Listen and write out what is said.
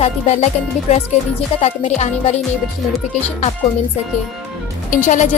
साथ ही bell icon को भी प्रेस कर दीजिएगा ताकि मेरी आने वाली नई वीडियो की नोटिफिकेशन आपको मिल सके। इंशाल्लाह।